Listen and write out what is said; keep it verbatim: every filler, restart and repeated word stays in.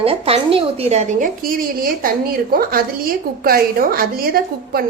தண்ணி ஊற்றிடாதீங்க, கீரையிலேயே தண்ணி இருக்கும், அதுலேயே குக் ஆகிடும். அதுலேயே தான் குக் பண்ண.